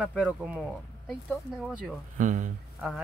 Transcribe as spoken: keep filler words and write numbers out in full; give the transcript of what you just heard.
Pero como hay todo negocio. Mm. Ajá.